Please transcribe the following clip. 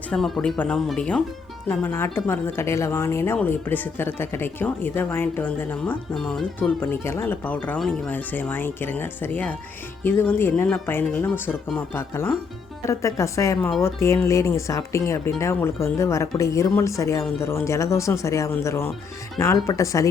நம்ம பொடி பண்ண முடியும். நம்ம நாட்டு மருந்து கடையில் வாங்கினீங்கன்னா உங்களுக்கு இப்படி சித்தரத்தை கிடைக்கும். இதை வாங்கிட்டு வந்து நம்ம வந்து தூள் பண்ணிக்கலாம். இல்லை பவுடராகவும் நீங்கள் வாங்கிக்கிறோங்க. சரியா? இது வந்து என்னென்ன பயன்கள் நம்ம சுருக்கமாக பார்க்கலாம். சித்தரத்தை கஷாயமாகவோ தேன்லேயே நீங்கள் சாப்பிட்டீங்க அப்படின்னா உங்களுக்கு வந்து வரக்கூடிய இருமல் சரியாக வந்துடும், ஜலதோஷம் சரியாக வந்துடும், நாள்பட்ட சளி.